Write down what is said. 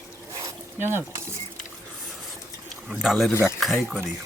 ডালের ব্যাখ্যাই করি।